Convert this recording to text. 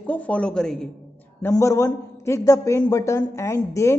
को follow करेंगे। Number 1, click the pen button and then।